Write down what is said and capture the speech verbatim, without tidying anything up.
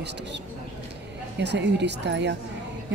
Ja se yhdistää ja, ja.